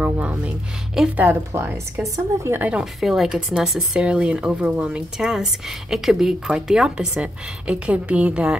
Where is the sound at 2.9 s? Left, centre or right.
Centre.